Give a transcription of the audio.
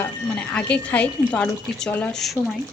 মানে আগে খাই, কিন্তু আরতি চলার সময়।